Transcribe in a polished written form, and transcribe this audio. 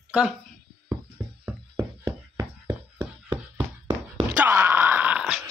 Come.